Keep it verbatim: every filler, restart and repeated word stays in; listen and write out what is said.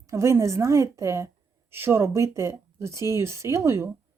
Ви не знаєте, що робити з цією силою.